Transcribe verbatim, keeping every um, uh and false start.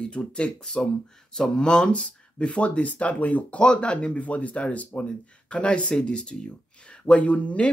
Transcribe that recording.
It will take some, some months before they start. When you call that name, before they start responding. Can I say this to you? When you name